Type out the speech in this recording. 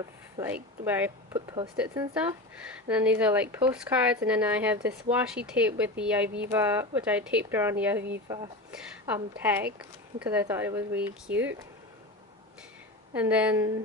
Like where I put post-its and stuff. And then these are like postcards, and then I have this washi tape with the Ivivva, which I taped around the Ivivva tag because I thought it was really cute. And then